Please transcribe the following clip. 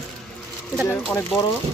অনেক বড়।